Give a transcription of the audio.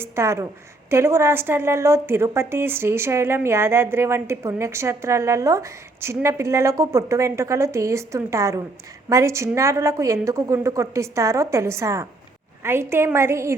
ఇస్తారు. తెలుగు రాష్ట్రాలలో తిరుపతి, శ్రీశైలం, యాదాద్రి వంటి పుణ్యక్షేత్రాలలో చిన్న పిల్లలకు పుట్టు వెంట్రుకలు తీయిస్తుంటారు. మరి చిన్నారులకు ఎందుకు గుండు కొట్టిస్తారో తెలుసా? అయితే మరి.